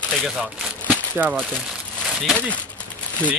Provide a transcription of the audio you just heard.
के साथ। क्या बात है। ठीक है जी। ठीक।